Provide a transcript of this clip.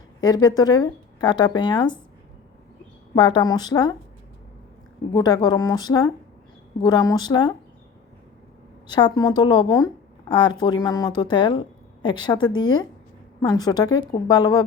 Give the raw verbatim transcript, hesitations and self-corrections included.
এর ভেতরে কাটা পেঁয়াজ, বাটা মশলা, গোটা গরম মশলা, গুঁড়া মশলা, স্বাদ মতো লবণ আর পরিমাণ মতো তেল একসাথে দিয়ে মাংসটাকে খুব ভালোভাবে।